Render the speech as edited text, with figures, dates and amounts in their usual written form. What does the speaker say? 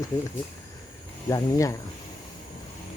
อย่างเนี้ย